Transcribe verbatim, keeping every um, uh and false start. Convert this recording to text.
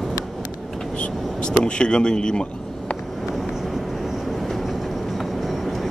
Estamos chegando em Lima.